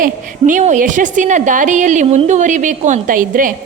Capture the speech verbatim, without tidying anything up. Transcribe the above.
ನೀವು ಯಶಸ್ಸಿನ ದಾರಿಯಲ್ಲಿ ಮುಂದುವರಿಬೇಕು ಅಂತ ಇದ್ದರೆ.